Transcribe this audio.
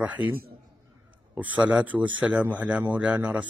الرحيم، والصلاة والسلام على مولانا رسول.